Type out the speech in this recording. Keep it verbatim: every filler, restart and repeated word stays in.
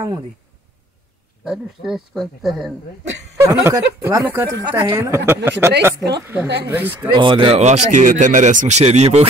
Onde? É dos três cantos do terreno. Lá no canto, lá no canto do terreno. Nos três cantos do terreno. Olha, eu acho que até merece um cheirinho.